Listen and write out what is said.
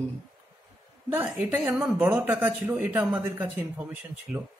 না, এটাই এমন বড় টাকা ছিল, এটা আমাদের কাছে ইনফরমেশন ছিল।